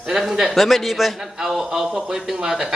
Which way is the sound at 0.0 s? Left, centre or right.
Centre.